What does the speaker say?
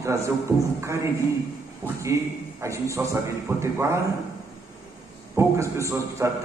Trazer o povo Cariri, porque a gente só sabia de Poteguara, poucas pessoas